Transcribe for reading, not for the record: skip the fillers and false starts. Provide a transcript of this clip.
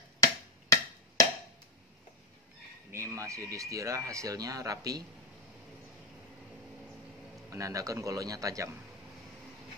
Ini Mas Yudhistira hasilnya rapi, menandakan goloknya tajam.